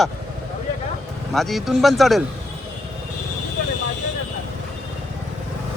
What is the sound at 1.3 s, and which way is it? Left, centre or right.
Speech, centre.